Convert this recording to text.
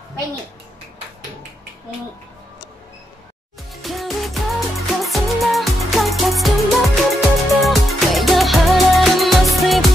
Pengi. Pengi. Can we cut it closer now? Like cats do meow, meow, meow, meow. Wear your heart out on my sleeve.